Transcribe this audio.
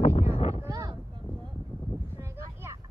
Go. Yeah.